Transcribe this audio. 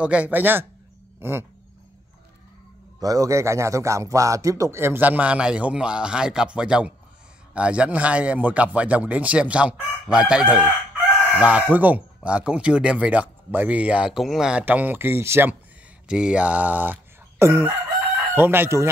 Ok, vậy nhá. Ừ. Rồi ok, cả nhà thông cảm. Và tiếp tục em Yanmar này hôm nọ hai cặp vợ chồng dẫn một cặp vợ chồng đến xem xong và chạy thử, và cuối cùng cũng chưa đem về được, bởi vì cũng trong khi xem thì ưng hôm nay chủ nhà.